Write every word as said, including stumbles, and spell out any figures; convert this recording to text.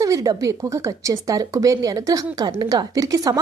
వీరు డబ్బు ఎక్కువగా ఖర్చు చేస్తారు. కుబేరుని అనుగ్రహం కారణంగా వీరికి సమా